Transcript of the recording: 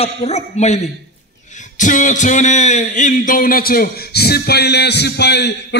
Rap rap mai ni. Chu chu ni indona chu sipai le sipai.